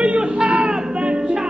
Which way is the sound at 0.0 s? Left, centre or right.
Right.